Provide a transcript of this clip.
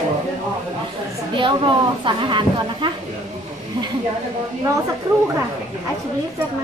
เดี๋ยวรอสั่งอาหารก่อนนะคะ รอสักครู่ค่ะอาชีพจาก